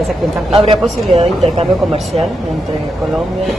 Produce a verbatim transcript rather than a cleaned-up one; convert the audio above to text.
Aquí en Tampico. ¿Habría posibilidad de intercambio comercial entre Colombia?